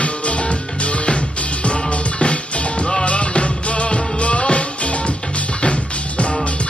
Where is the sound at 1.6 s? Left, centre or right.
Left.